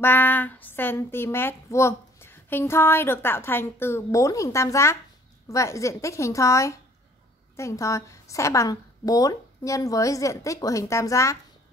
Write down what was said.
3 cm vuông. Hình thoi được tạo thành từ 4 hình tam giác. Vậy diện tích hình thoi sẽ bằng 4 nhân với diện tích của hình tam giác.